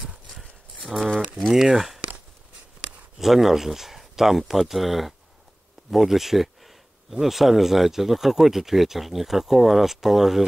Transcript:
не замерзнут. Там, будучи, ну, сами знаете, ну какой тут ветер, никакого, раз положил.